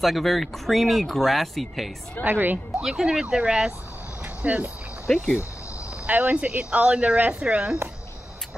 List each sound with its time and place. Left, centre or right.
0.0 s speech: centre
2.2 s a woman's voice: right
2.8 s speech: centre
4.4 s speech: right
5.1 s speech: centre
6.0 s speech: right
6.6 s speech: centre